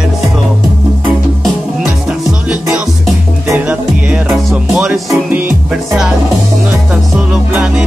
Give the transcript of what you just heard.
No es tan solo el Dios de la tierra, su amor es universal. No es tan solo planeta.